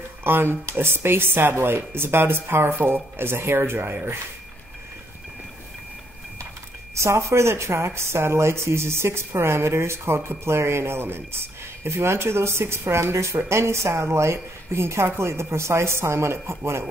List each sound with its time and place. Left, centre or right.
0.2 s speech: right
7.0 s speech: right